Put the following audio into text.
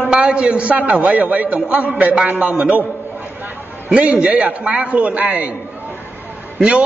បើជាងសត្វអ្វីអ្វីទាំងអស់ដែលបានមកមនុស្សនេះនិយាយអាត្មាខ្លួនឯងញោ។